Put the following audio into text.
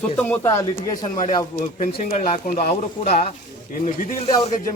ಸುತ್ತಮುತ್ತ ಲಿಟಿಗೇಷನ್ ಮಾಡಿ ಆ ಫೆನ್ಸಿಂಗ್ಗಳನ್ನ ಹಾಕೊಂಡು ಅವರು ಕೂಡ ಇನ್ನು ವಿಧಿ ಇಲ್ಲದೆ ಅವ್ರಿಗೆ.